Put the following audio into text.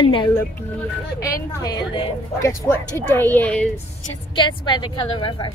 Penelope and Kaylin. Guess what today is? Just guess by the color of our